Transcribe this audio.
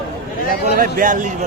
এটা বলে ভাই 42।